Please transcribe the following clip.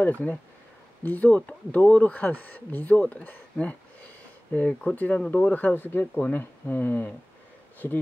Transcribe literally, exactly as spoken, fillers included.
ですね、リゾート、ドールハウス、リゾートですね。えー、こちらのドールハウス結構ね、えー、シリ